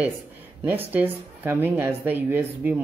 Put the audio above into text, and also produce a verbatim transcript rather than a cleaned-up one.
Next is coming as the U S B.